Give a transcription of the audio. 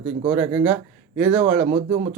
ఇంకో రకంగా ఏదో వాళ్ళ ముద్దు.